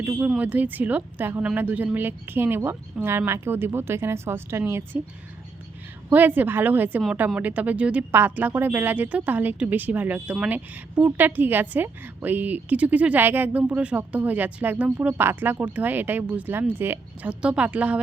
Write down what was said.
এটুকুর মধ্যেই ছিল। তো এখন আমরা দুজন মিলে খেয়ে নেব আর মাকেও দিব। তো এখানে সসটা নিয়েছি। হয়েছে, ভালো হয়েছে মোটামুটি। তবে যদি পাতলা করে বেলা যেত তাহলে একটু বেশি ভালো লাগতো। মানে পুরটা ঠিক আছে, ওই কিছু কিছু জায়গা একদম পুরো শক্ত হয়ে যাচ্ছিলো, একদম পুরো পাতলা করতে হয়, এটাই বুঝলাম যে যত পাতলা হবে।